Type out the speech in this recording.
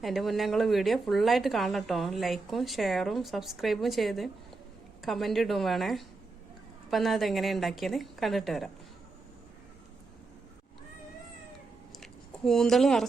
അതിന്റെ മുന്നേ ഞങ്ങൾ വീഡിയോ ഫുള്ളായിട്ട് കാണണം കേട്ടോ. ലൈക്കും ഷെയറും സബ്സ്ക്രൈബും ചെയ്ത് കമൻറ്റ് ഇടും വേണേ. അപ്പം എന്നാൽ അതെങ്ങനെ ഉണ്ടാക്കിയത് കണ്ടിട്ട് വരാം. കൂന്തൽ.